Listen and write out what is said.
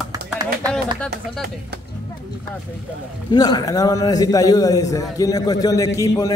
Soltate, soltate, soltate. No, la Norma no necesita ayuda, dice. Aquí no es cuestión de equipo, no.